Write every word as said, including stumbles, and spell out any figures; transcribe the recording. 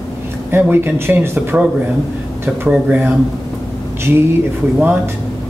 And we can change the program to program G if we want.